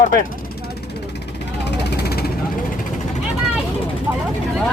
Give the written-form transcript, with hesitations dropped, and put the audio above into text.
পারবেন।